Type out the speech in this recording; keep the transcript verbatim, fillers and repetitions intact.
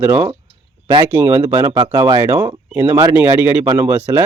வந்துடும். பேக்கிங் வந்து பார்த்தீங்கன்னா பக்காவாகிடும். இந்த மாதிரி நீங்கள் அடிக்கடி பண்ணும்போது.